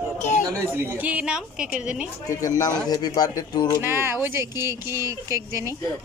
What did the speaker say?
কি নাম কেকের জানি? কেকের নাম happy birthday to Rabi. না, ওই যে কি কি কেক জানি।